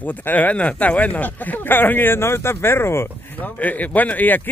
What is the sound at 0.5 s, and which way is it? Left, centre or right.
Speech, left.